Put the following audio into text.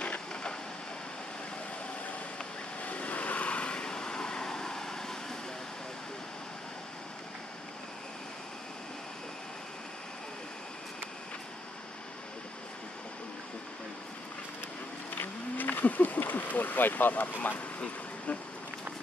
កូនថ្មីថតអត់ប្រហែល។